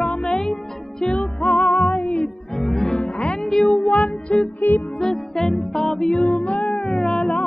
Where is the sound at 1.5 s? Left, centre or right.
Centre.